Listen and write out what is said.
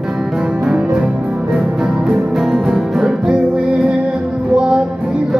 We're doing what we love.